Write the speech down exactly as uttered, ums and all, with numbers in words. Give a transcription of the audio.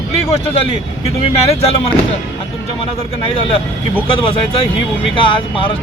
कुठलीही गोष्ट झाली की तुम्ही मॅनेज झालं म्हणायचं आणि तुमच्या मनासारखं नाही झालं की भुकत बसायचं. ही भूमिका आज महाराष्ट्र.